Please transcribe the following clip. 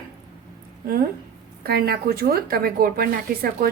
હું ખાંડ નાખું છું, તમે ગોળ પણ નાખી શકો.